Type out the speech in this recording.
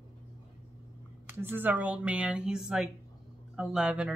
This is our old man. He's like 11 or